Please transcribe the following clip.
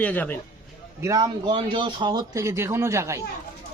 পেয়ে যাবেন, গ্রাম গঞ্জ শহর থেকে যে কোনো জায়গায়।